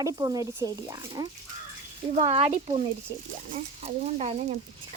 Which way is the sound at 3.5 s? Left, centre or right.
Centre.